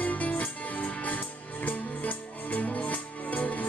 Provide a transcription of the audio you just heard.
(no speech)